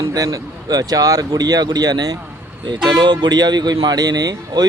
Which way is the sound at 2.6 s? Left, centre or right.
Right.